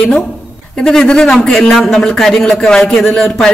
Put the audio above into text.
എന്നിട്ട് ഇതിൽ നമുക്ക് എല്ലാം നമ്മൾ കാര്യങ്ങളൊക്കെ വായിക്കുക. ഇതിൽ ഒരു പഴയ